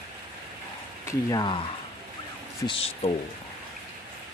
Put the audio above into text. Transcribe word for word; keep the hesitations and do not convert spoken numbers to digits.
Kia Visto.